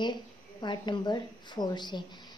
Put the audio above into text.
Part number 4 से।